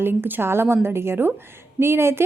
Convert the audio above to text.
Link చాలామంది అడిగారు. నేనైతే.